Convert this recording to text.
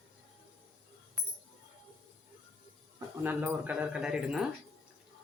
நல்லா ஒரு கலர் கிளறிடுங்க.